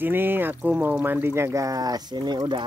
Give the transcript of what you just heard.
Ini aku mau mandinya guys. Ini udah.